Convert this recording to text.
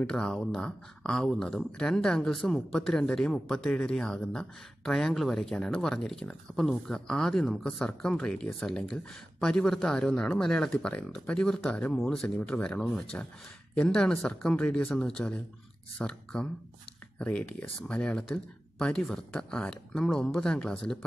ആവുന്നതും രണ്ട് ആംഗിൾസ് 32.5 37.5 ആകുന്ന ട്രയാങ്കിൾ വരയ്ക്കാനാണ് പറഞ്ഞിരിക്കുന്നത്. അപ്പോൾ നോക്കുക, ആദ്യം നമുക്ക് സർക്കം റേഡിയസ് അല്ലെങ്കിൽ പരിവൃത്ത ആരം എന്നാണ് മലയാളത്തിൽ പറയുന്നത്. പരിവൃത്ത ആരം 3 സെൻറ്റിമീറ്റർ വരണമെന്ന് വെച്ചാൽ എന്താണ് സർക്കം റേഡിയസ് എന്ന് വെച്ചാൽ? സർക്കം റേഡിയസ് മലയാളത്തിൽ പരിവൃത്ത ആരം. നമ്മൾ 9ാം ക്ലാസ്സിൽ.